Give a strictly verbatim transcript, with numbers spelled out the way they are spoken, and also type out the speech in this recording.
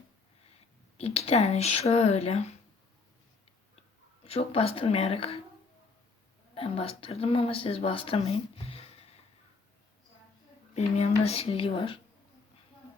İki tane şöyle çok bastırmayarak, ben bastırdım ama siz bastırmayın. Benim yanımda silgi var.